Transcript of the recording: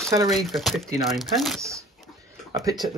Celery for 59 pence. I picked up the